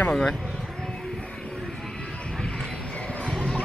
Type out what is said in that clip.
Mọi người.